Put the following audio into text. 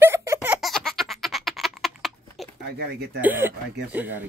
I gotta get that app. I guess I gotta.